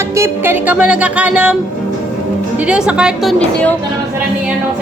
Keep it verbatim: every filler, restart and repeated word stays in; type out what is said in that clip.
Kip, kani ka man nagakanam. Dito sa carton, dito. Ito naman sila ni ano.